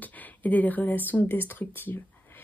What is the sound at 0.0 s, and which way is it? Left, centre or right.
Speech, left.